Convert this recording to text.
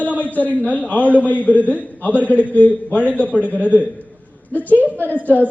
முதலமைச்சரின் நல் ஆளுமை விருது அவர்களுக்கு வழங்கப்படுகிறது. The Chief Minister's